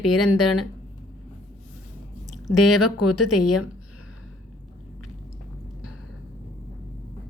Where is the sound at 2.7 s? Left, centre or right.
Left.